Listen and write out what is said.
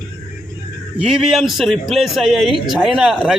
EVMs replace అయ్యాయి China.